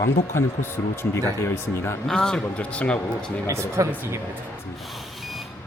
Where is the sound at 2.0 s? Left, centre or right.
Centre.